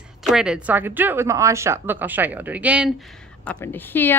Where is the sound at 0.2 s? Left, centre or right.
Centre.